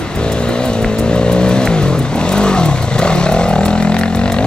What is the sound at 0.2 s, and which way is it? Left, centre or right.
Vehicle, left.